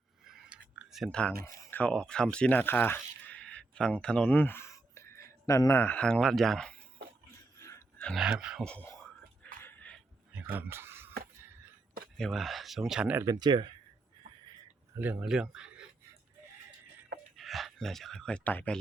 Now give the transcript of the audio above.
เส้นทางเข้าออกถ้ำศรีนาคา ฝั่งถนน ด้านหน้าทางลาดยาง นะครับโอ้โห มีความ เรียกว่าสมฉัน adventure เรื่องเรื่อง เราจะค่อยๆไต่ไป